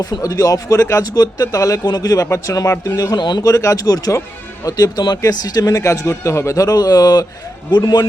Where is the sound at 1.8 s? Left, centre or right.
Left.